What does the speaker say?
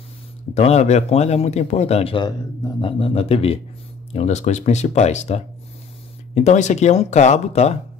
Então a Vercom ela é muito importante na TV. É uma das coisas principais, tá? Então esse aqui é um cabo, tá?